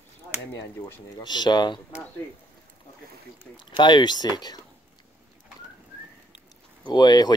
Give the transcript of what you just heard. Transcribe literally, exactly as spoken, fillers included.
Nem ilyen gyorsan, még akkor. Sa. Feljössz. Oly, hogy.